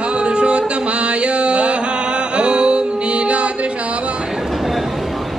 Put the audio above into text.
पुरुषोत्तमाय। ॐ नीलादृशावा।